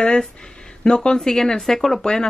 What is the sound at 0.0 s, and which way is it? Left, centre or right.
Speech, left.